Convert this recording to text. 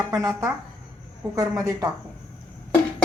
आपण आता कुकरमध्ये टाकू.